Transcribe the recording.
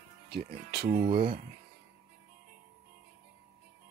Get into it.